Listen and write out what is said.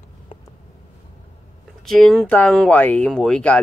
專登為每架。